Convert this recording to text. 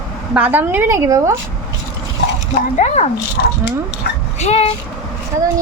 বাদাম নিবি নাকি বাবু? বাদাম? হুম। হ্যাঁ। তাহলে।